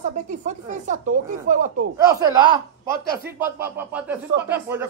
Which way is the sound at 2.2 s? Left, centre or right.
Centre.